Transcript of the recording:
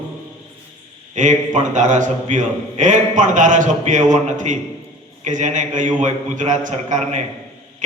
એક પણ ધારાસભ્ય એવો નથી કે જેને કહ્યું હોય ગુજરાત સરકારને.